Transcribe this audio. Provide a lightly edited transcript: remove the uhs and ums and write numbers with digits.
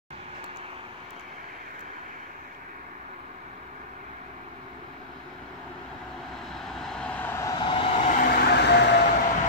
(no speech)